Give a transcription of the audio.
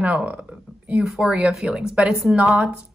euphoria feelings, but it's not.